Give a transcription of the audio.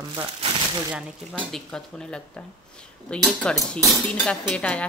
लंबा हो जाने के बाद दिक्कत होने लगता है। तो ये कड़छी 3 का सेट आया।